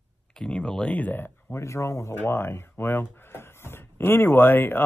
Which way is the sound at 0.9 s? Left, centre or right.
Left.